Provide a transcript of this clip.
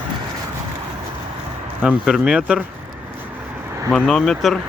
Амперметр, манометр.